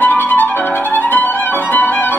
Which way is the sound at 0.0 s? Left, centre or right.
Left.